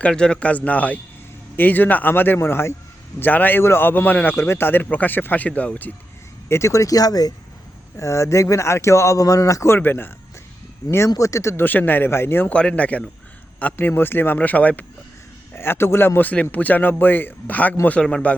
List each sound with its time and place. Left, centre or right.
0.0 s a man's voice: centre
6.5 s speech: left
7.9 s speech: left
11.1 s speech: left
11.5 s a man's voice: left
12.5 s a man's voice: centre
15.5 s a man's voice: left; by 18.3 s centre